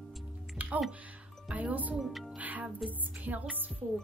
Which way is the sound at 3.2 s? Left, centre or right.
Right.